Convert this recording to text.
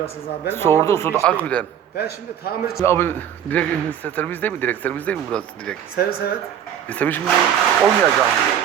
Abi. Benim anladığım Sordu sordu bir iş değil. Akü'den. Ben şimdi tamir Abi direkt servis değil mi? Direkt servis değil mi burası direkt? Servis, evet. Servis şimdi olmayacak mı?